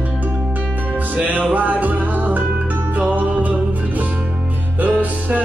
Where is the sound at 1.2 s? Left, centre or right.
Right.